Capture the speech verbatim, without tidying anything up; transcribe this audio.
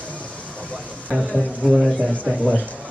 Stand by, stand by.